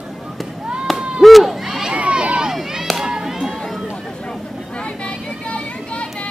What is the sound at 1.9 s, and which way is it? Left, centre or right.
Crowd, right.